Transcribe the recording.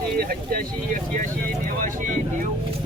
87, 88, 89, 90.